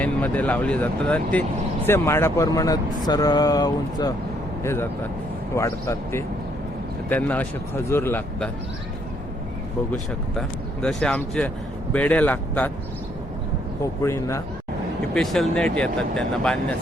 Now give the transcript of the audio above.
मध्ये लावली जातात आणि ते सेम माडाप्रमाणे सरळ उंच हे जातात, वाढतात ते. तर त्यांना असे खजूर लागतात, बघू शकता. जसे आमचे बेडे लागतात पोपळींना, स्पेशल नेट येतात त्यांना बांधण्यासाठी.